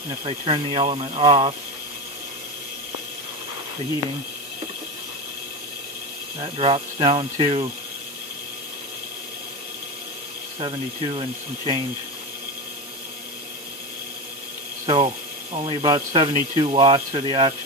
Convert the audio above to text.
And if I turn the element off, the heating, that drops down to 72 and some change. So only about 72 watts are the actual.